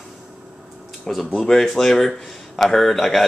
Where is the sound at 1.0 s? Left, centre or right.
Centre.